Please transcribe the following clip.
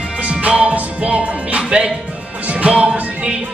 What you want, what you want from me, babe? What you want, what you need?